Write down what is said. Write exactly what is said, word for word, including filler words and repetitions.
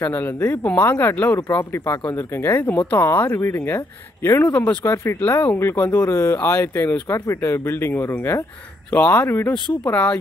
சேனல்லேருந்து இப்போ மாங்காட்டில் ஒரு ப்ராப்பர்ட்டி பார்க்க வந்திருக்குங்க. இது மொத்தம் ஆறு வீடுங்க. எழுநூற்றம்பது ஸ்கொயர் ஃபீட்டில் உங்களுக்கு வந்து ஒரு ஆயிரத்தி ஐநூறு square feet building வருங்க. ஸோ ஆறு வீடும் சூப்பராக.